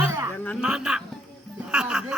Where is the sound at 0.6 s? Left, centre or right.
Centre.